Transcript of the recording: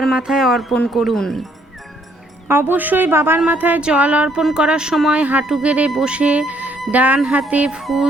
মাথায় অর্পণ করুন। অবশ্যই বাবার মাথায় জল অর্পণ করার সময় হাঁটু গেড়ে বসে ডান হাতে ফুল।